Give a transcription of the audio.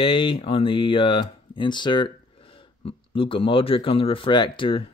On the insert, Luka Modric on the refractor.